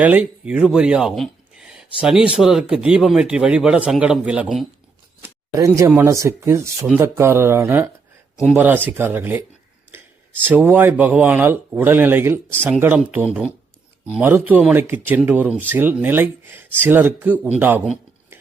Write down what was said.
வேலை இழுபறியாகும். சனீஸ்வரருக்கு தீபமேற்றி வழிபட சங்கடம் விலகும். நிறைஞ்ச மனசுக்கு சொந்தக்காரரான கும்பராசிக்காரர்களே, செவ்வாய் பகவானால் உடல்நிலையில் சங்கடம் தோன்றும். மருத்துவமனைக்கு சென்று வரும் நிலை சிலருக்கு உண்டாகும்.